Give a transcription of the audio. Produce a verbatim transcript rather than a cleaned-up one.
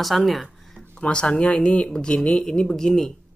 Kemasannya. Kemasannya ini begini, ini begini.